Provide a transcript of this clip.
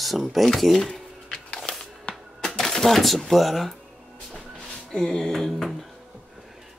Some bacon, lots of butter, and